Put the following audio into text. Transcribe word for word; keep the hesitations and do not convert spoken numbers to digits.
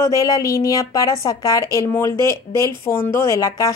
De la línea para sacar el molde del fondo de la caja.